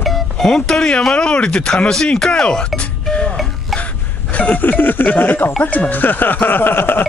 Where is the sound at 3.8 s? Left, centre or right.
Left.